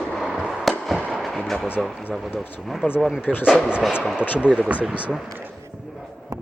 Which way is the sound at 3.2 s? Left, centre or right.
Left.